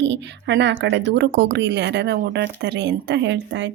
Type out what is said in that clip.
ಅಣ್ಣ ಆ ಕಡೆ ದೂರಕ್ಕೆ ಹೋಗ್ರಿ, ಇಲ್ಲಿ ಯಾರ್ಯಾರ ಓಡಾಡ್ತಾರೆ ಅಂತ ಹೇಳ್ತಾ.